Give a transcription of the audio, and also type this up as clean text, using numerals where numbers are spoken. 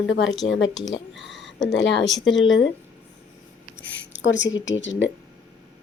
പറിക്കാൻ പറ്റിയില്ല. അപ്പം എന്നാലും ആവശ്യത്തിനുള്ളത് കുറച്ച് കിട്ടിയിട്ടുണ്ട്.